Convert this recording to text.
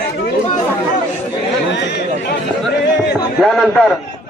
यानंतर.